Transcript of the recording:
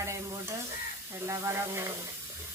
போட்டு நல்லா வதங்கணும்.